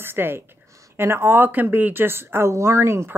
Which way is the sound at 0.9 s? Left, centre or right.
Right.